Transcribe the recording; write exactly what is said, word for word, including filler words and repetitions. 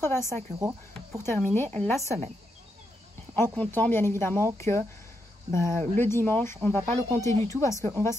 quatre-vingt-cinq euros pour terminer la semaine. En comptant bien évidemment que bah, le dimanche, on ne va pas le compter du tout parce qu'on va